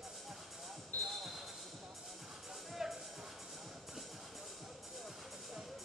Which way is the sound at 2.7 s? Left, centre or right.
Centre.